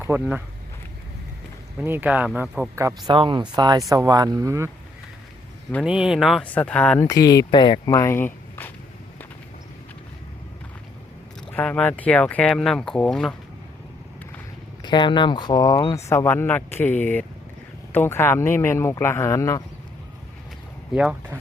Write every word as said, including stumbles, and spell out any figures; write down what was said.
คนเนาะ วันนี้ก็มาพบกับซ่องทรายสวรรค์ วันนี้เนาะสถานที่แปลกใหม่ พามาเที่ยวแคมน้ำโขงเนาะ แคมน้ำของสวรรณเขต ตรงข้ามนี่เมนมุกลาหารเนาะ เดี๋ยว